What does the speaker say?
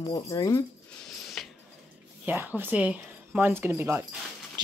Room. Yeah, obviously mine's going to be like